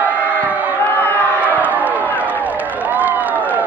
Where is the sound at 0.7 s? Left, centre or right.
Left.